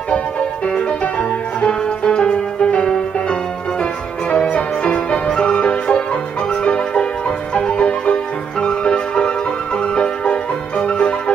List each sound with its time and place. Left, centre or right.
1.7 s music: centre
9.9 s marimba: left